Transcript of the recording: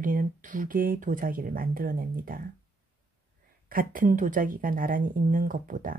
우리는 두 개의 도자기를 만들어냅니다. 같은 도자기가 나란히 있는 것보다.